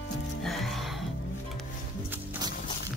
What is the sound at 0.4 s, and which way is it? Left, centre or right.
Music, centre.